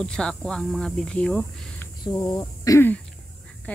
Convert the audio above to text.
Sa ako ang mga video. So.